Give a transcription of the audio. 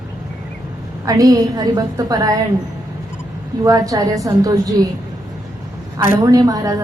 आणि हरिभक्त परायण युवाचार्य संतोषजी आढवणे महाराज.